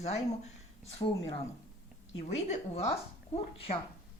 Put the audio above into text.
З фоамірану. І вийде у вас курча.